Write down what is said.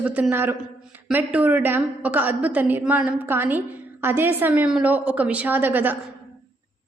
చెబుతున్నారు. మెట్టూరు డ్యామ్ ఒక అద్భుత నిర్మాణం, కానీ అదే సమయంలో ఒక విషాదగాథ.